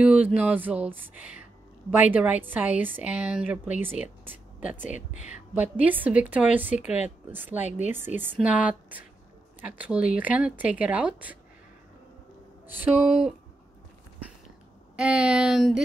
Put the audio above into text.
Nozzles, buy the right size and replace it. That's it. But this Victoria's Secret is like this. It's not actually, you cannot take it out. So, and